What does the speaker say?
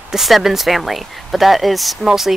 The Stebbins family, but that is mostly